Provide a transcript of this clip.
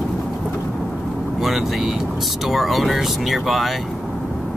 One of the store owners nearby.